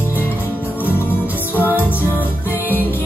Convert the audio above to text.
I know just what you're thinking.